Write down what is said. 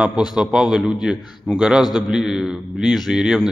Апостола Павла люди, ну, гораздо ближе и ревностнее.